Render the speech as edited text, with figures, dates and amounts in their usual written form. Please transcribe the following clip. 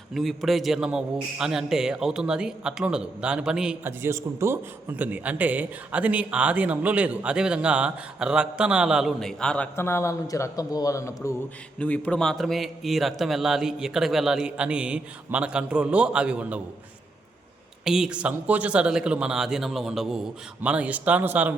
నువ్వు ఇప్పుడే జీర్ణమవ్వు అని అంటే అవుతుంది? అది అట్లుండదు. దాని పని అది చేసుకుంటూ ఉంటుంది. అంటే అది నీ ఆధీనంలో లేదు. అదేవిధంగా రక్తనాళాలు ఉన్నాయి. ఆ రక్తనాళాల నుంచి రక్తం పోవాలన్నప్పుడు నువ్వు ఇప్పుడు మాత్రమే ఈ రక్తం వెళ్ళాలి, ఎక్కడికి వెళ్ళాలి అని మన కంట్రోల్లో అవి ఉండవు. ఈ సంకోచ సడలికలు మన ఆధీనంలో ఉండవు. మన ఇష్టానుసారం.